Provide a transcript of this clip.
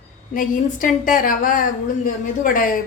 இன்றைக்கி இன்ஸ்டண்ட்டாக ரவை உளுந்து மெதுவடை.